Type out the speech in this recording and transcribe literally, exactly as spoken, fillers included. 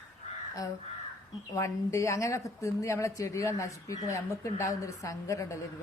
വണ്ട് അങ്ങനെയൊക്കെ തിന്ന് നമ്മളെ ചെടികൾ നശിപ്പിക്കുമ്പോൾ നമുക്ക് ഉണ്ടാകുന്നൊരു സങ്കടം ഉണ്ടല്ലോ, ഒരു.